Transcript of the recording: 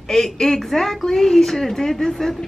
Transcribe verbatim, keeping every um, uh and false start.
Exactly. He should have did this at the